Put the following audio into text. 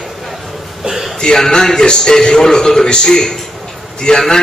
Τι ανάγκες έχει όλο αυτό το νησί, τι ανάγκες.